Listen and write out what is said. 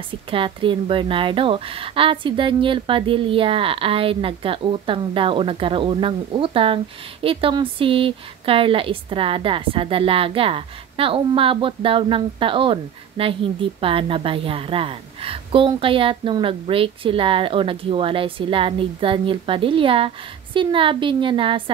Si Kathryn Bernardo at si Daniel Padilla ay nagkautang daw o nagkaroon ng utang itong si Karla Estrada sa dalaga na umabot daw ng taon na hindi pa nabayaran. Kung kaya't nung nag-break sila o naghiwalay sila ni Daniel Padilla, sinabi niya na sa